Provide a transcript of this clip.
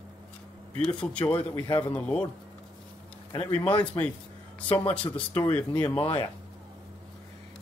Beautiful joy that we have in the Lord. And it reminds me so much of the story of Nehemiah.